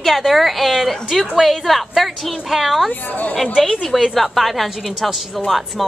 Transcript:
Together, and Duke weighs about 13 pounds, and Dayzee weighs about 5 pounds. You can tell she's a lot smaller.